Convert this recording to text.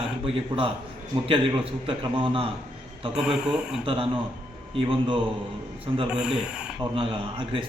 ಅದ್ರ ಬಗ್ಗೆ ಕೂಡ ಮುಖ್ಯಾಧಿಕಾರಿಗಳು ಸೂಕ್ತ ಕ್ರಮವನ್ನು ತಗೋಬೇಕು ಅಂತ ನಾನು ಈ ಒಂದು ಸಂದರ್ಭದಲ್ಲಿ ಅವ್ರನ್ನ ಆಗ್ರಹಿಸ್ತೀನಿ.